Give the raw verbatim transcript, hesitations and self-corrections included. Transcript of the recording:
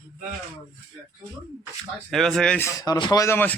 এবার গাইস, আমরা সবাই যাবো।